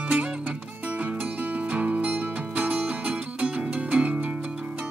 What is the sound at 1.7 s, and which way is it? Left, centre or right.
Music, right.